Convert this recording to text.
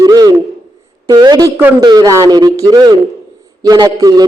தேடிக்கொண்டேதான் இருக்கிறேன். எனக்கு.